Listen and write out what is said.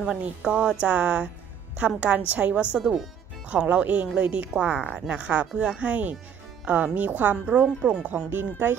วันนี้ก็จะทำการใช้วัสดุของเราเองเลยดีกว่านะคะ เพื่อให้ มีความโล่งโปร่งของดินใกล้